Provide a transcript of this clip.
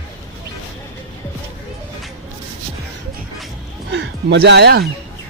मजा आया?